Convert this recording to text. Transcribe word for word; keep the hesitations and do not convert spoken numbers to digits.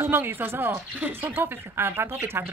구멍이 있어서 손톱이, 아, 발톱이 잘.